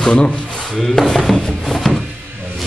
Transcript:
No?